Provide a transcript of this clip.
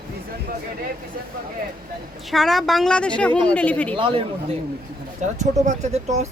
সারা বাংলাদেশে home delivery. লালের মধ্যে যারা ছোট বাচ্চাদের টপস।